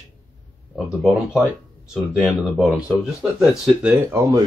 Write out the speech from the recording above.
of the bottom plate, sort of down to the bottom. So we'll just let that sit there. I'll move